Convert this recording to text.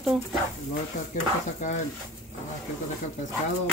Luego quiero que sacar el pescado.